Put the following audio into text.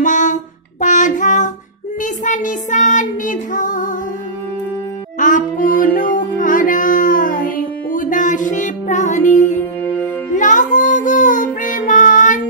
মা পাধা নিসা নিসা নিধা। আপন হারায় উদাসে প্রাণে লহ গো।